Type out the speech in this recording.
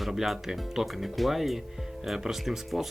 Заробляти токени QAI простим способом.